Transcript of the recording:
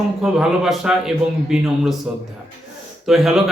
অসংখ্য ভালোবাসা এবং বিনম্র শ্রদ্ধা। তো হ্যালো।